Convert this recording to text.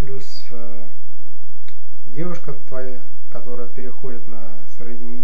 Плюс девушка твоя, которая переходит на сыроедение.